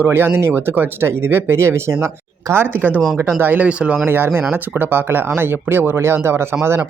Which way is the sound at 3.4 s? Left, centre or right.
Right.